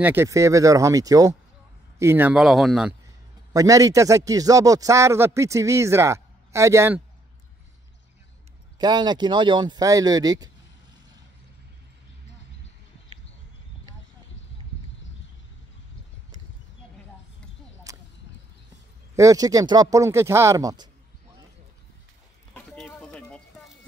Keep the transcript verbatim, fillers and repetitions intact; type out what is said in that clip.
Neki egy fél vödör hamit, jó? Innen valahonnan. Vagy merítesz egy kis zabot, szárazat, pici víz rá. Egyen. Kell neki nagyon, fejlődik. Őrcsikém, trappolunk egy hármat.